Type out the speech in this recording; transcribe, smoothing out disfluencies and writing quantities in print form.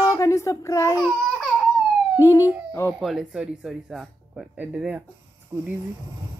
Can you stop crying? Nini? Oh, pole, sorry, sorry, sawa. Endelea. Siku hizi.